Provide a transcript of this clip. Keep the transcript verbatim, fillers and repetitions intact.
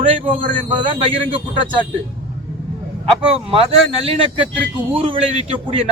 துணை போகிறது என்பதுதான் பகிரங்க குற்றச்சாட்டு. அப்ப மத நல்லிணக்கத்திற்கு ஊறு விளைவிக்கக்கூடிய.